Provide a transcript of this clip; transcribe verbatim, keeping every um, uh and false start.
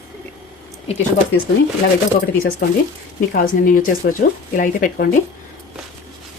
ఈ tissue box తీసుకుని ఇలాగైతే ఒక్కొక్కటి తీసేసుకోండి. మీకు కావాల్సిన యూజ్ చేసుకోవచ్చు. ఇలా అయితే పెట్టుకోండి.